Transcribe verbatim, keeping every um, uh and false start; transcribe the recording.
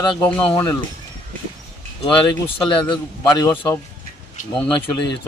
এরা গঙ্গা মোহনের লোক। দু হাজার একুশ সালে এদের বাড়িঘর সব গঙ্গায় চলে যেত।